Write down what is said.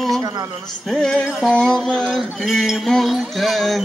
Στήτομεν ημών και.